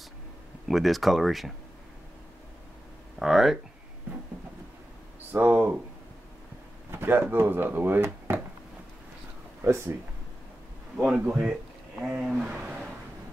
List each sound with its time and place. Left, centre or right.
0.7 s speech: centre
3.2 s speech: centre
5.3 s speech: right
6.9 s speech: right
9.6 s speech: right
11.0 s speech: centre